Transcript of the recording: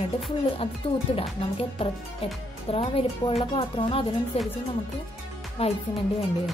എന്നിട്ട് ഫുള്ള് അത് തൂത്തിടാം. നമുക്ക് എത്ര എത്ര വലിപ്പമുള്ള പാത്രമാണോ അതിനനുസരിച്ച് നമുക്ക് വൈറ്റ് സിമെൻറ്റ് വേണ്ടി വരും.